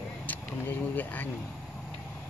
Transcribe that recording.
កុំនិយាយជាមួយវាអញ។